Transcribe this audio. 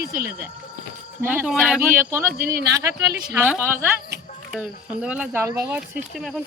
চলে যায়। মা, তোমার এখন কোনো জিনিস না খাতে পারলে স্বাদ পাওয়া যায়। সন্ধ্যাবেলা জাল বাবার সিস্টেম এখন।